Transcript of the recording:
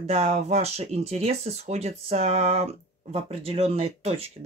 Когда ваши интересы сходятся в определенной точке.